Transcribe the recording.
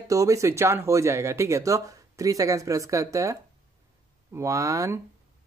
तो भी switch on हो जाएगा, ठीक है। तो 3 सेकंड्स प्रेस करते हैं, 1।